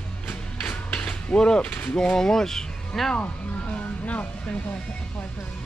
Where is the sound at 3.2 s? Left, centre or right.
Left.